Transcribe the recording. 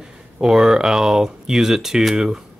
Or I'll use it to